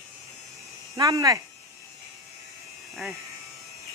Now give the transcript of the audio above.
5 này. Đây.